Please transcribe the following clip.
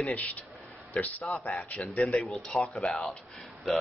Finished their stop action, then they will talk about the